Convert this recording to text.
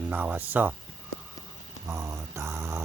나왔어. 다.